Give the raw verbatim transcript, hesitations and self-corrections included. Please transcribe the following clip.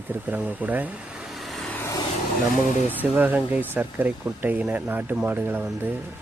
வைத்திருக்கிறவங்க கூட நம்மளுடைய சிவகங்கை சர்க்கரை குட்டை இன நாட்டு மாடுகளை வந்து.